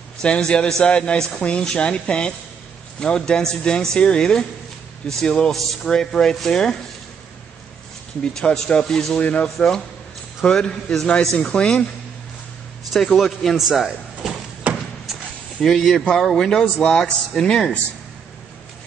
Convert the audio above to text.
Same as the other side, nice clean shiny paint. No dents or dinks here either. You see a little scrape right there. Can be touched up easily enough though. Hood is nice and clean. Let's take a look inside. Here you get your power windows, locks, and mirrors.